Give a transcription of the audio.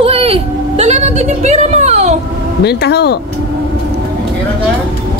Eh, dala na din yung pera mo. Benta ho. Pera ka?